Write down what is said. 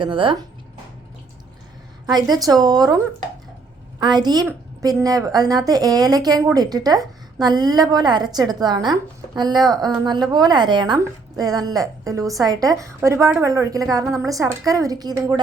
ഇത് ചോറും അരിയും പിന്നെ അതിനകത്ത് ഏലക്കയും കൂടി ഇട്ടിട്ട് നല്ലപോലെ അരച്ചെടുത്തതാണ്. നല്ലപോലെ അരയണം, നല്ല ലൂസായിട്ട്. ഒരുപാട് വെള്ളം ഒഴിക്കില്ല, കാരണം നമ്മൾ ശർക്കര ഉരുക്കിയതും കൂടെ.